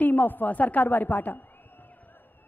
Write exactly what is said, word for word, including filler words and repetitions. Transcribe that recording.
Team of సర్కార్ వారి పాట.